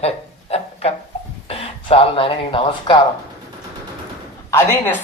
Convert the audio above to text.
చాలు నాయన, నీకు నమస్కారం. అది.